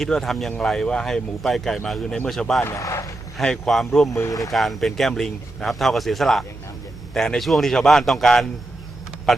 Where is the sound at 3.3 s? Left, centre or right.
Centre.